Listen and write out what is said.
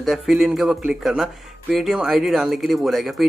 Fill in के ऊपर click करना, पेटीएम आईडी डालने के लिए बोला गया।